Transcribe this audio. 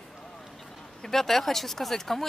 Ребята, я хочу сказать, кому